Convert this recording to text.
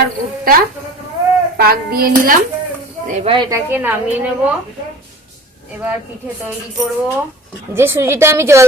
আর গুড়টা পাক দিয়ে নিলাম। এবার এটাকে নামিয়ে নেব। এবার পিঠে তৈরি করব। যে সুজিটা আমি জল